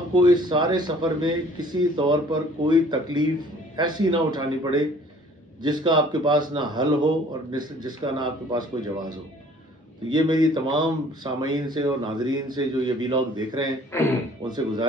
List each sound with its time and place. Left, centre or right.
0.1 s speech: centre
13.9 s a man's voice: centre
14.4 s speech: centre